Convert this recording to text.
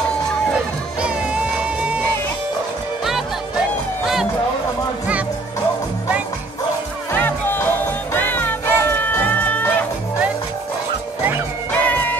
Utaona macho.